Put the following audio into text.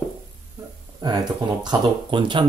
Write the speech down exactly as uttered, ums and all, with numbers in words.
えっと、この角っこにちゃん